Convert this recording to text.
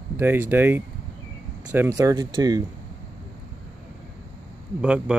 Today's date, 7/32. Buck.